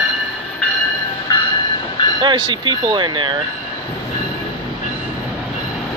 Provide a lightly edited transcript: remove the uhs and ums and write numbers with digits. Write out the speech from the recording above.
I see people in there.